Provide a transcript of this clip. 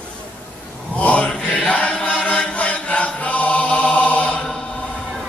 Porque el alma no encuentra flor.